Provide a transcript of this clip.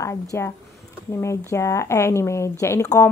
Aja. Ini meja, ini